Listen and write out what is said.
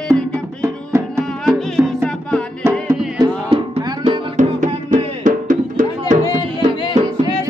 گبھرو لالی سبالے۔ خیر نے ملکو، خیر نے۔